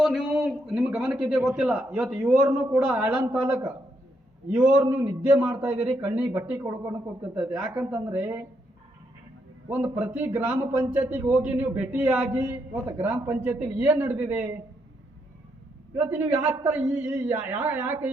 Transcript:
ನೀವು ನಿಮ್ಮ ಗಮನಕ್ಕಿದೆಯೋ ಗೊತ್ತಿಲ್ಲ, ಇವತ್ತು ಇವ್ರನ್ನೂ ಕೂಡ ಆಳಂದ್ ತಾಲೂಕು ಇವ್ರನ್ನು ನಿದ್ದೆ ಮಾಡ್ತಾ ಇದ್ದೀರಿ, ಕಣ್ಣಿಗೆ ಬಟ್ಟೆ ಕೊಡ್ಕೊಂಡು ಕೂತ್ಕೊತಾ ಇದ್ದೀರಿ. ಯಾಕಂತಂದರೆ ಒಂದು ಪ್ರತಿ ಗ್ರಾಮ ಪಂಚಾಯತಿಗೆ ಹೋಗಿ ನೀವು ಭೇಟಿಯಾಗಿ ಇವತ್ತು ಗ್ರಾಮ ಪಂಚಾಯತಿಲಿ ಏನು ನಡೆದಿದೆ, ಇವತ್ತು ನೀವು ಯಾಕೆ ಥರ ಯಾಕೆ?